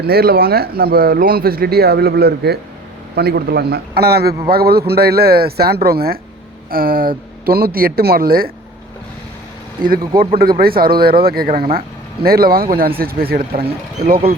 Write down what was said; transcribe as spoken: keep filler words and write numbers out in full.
நேரில் வாங்க, நம்ம லோன் ஃபெசிலிட்டி அவைலபிளாக இருக்குது, பண்ணி கொடுத்துடலாங்கண்ணா. ஆனால் நம்ம இப்போ பார்க்க போகிறது ஹுண்டாயில் சாண்ட்ரோங்க, தொண்ணூற்றி எட்டு மாடலு. இதுக்கு கோட் பண்ணுற ப்ரைஸ் அறுபதாயிரரூவா தான் கேட்குறாங்கண்ணா. நேரில் வாங்க, கொஞ்சம் அனுசரித்து பேசி எடுத்துறாங்க. லோக்கல்.